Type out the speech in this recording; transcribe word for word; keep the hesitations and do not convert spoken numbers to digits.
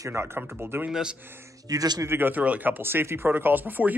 You're not comfortable doing this. You just need to go through a couple safety protocols before you